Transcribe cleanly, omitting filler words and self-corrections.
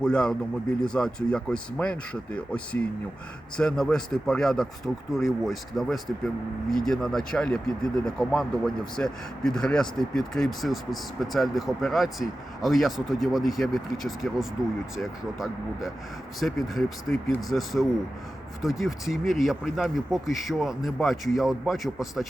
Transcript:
Популярну мобілізацію якось зменшити осінню, це навести порядок в структурі військ, навести в єдиноначалие, під єдине командування, все підгрести під, крім сил спеціальних операцій, але ясно, тоді вони геометрично роздуються, якщо так буде, все підгребсти під ЗСУ. Тоді в цій мірі я принаймні поки що не бачу. Я от бачу постачання.